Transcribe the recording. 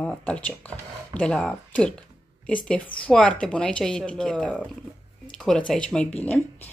Talcioc, de la târg. Este foarte bun. Aici e eticheta. Curăț aici mai bine.